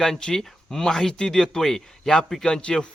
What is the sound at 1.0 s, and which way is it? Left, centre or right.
Speech, left.